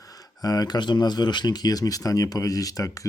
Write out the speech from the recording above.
Każdą nazwę roślinki jest mi w stanie powiedzieć tak.